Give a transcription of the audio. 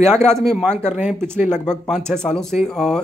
प्रयागराज में मांग कर रहे हैं पिछले लगभग 5-6 सालों से।